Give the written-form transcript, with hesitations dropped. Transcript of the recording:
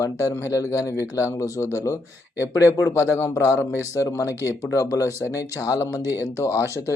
ఒంటరి మహిళలు కానీ వికలాంగులు సోదరులు ఎప్పుడెప్పుడు పథకం ప్రారంభిస్తారు, మనకి ఎప్పుడు డబ్బులు వస్తాయని చాలామంది ఎంతో ఆశతో.